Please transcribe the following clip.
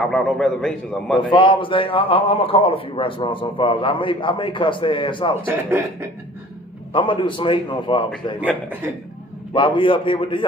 Without no reservations a month. But Father's Day, I'm gonna call a few restaurants on Father's Day. I may cuss their ass out too. Man. I'm gonna do some hating on Father's Day, man. While we up here with the